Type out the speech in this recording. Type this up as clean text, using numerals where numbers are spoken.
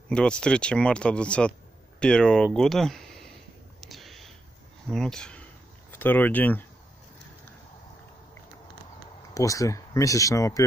23 марта 2021 года. Вот второй день после месячного.